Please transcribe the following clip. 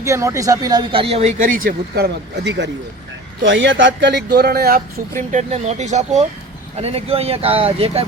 જગ્યાએ નોટિસ આપીને આવી કાર્યવાહી કરી છે ભૂતકાળમાં અધિકારીઓએ. તો અહીંયા તાત્કાલિક ધોરણે આપ સુપ્રિન્ટેન્ડન્ટને નોટિસ આપો અને એને કહો અહીંયા જે કાંઈ.